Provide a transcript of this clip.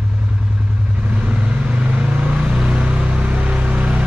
(no speech)